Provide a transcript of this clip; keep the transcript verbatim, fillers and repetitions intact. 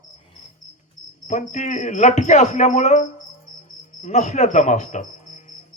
पण ती लटके असल्यामुळं नसल्या जमा असतात.